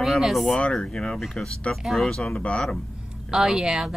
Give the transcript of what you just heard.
Out of the water, you know, because stuff grows on the bottom. You know? Oh yeah.